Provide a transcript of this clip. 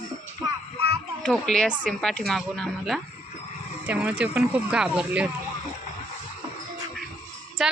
ठोकली असते पाठीमागून आम्हाला, त्यामुळे ते पण खूप घाबरले होते.